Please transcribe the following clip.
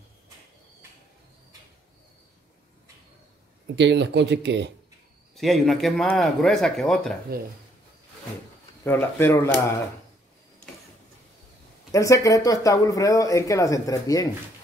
Aquí hay unas conchas que... Sí, hay una que es más gruesa que otra. Sí. Sí. Pero el secreto está, Wilfredo, en que las entres bien.